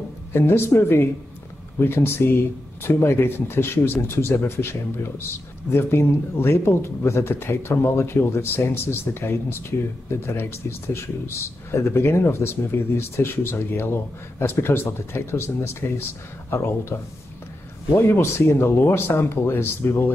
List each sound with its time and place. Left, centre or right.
0.3 s speech: left
17.9 s speech: left